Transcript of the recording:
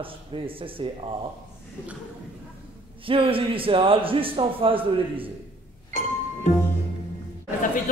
HPCCA, chirurgie viscérale, juste en face de l'Élysée. Ça fait.